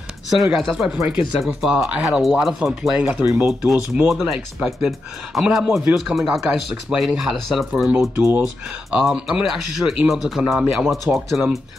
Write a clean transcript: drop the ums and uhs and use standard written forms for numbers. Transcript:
So anyway, guys, that's my Prank-Kids deck profile. I had a lot of fun playing at the remote duels, more than I expected. I'm gonna have more videos coming out, guys, explaining how to set up for remote duels. I'm gonna actually shoot an email to Konami. I want to talk to them.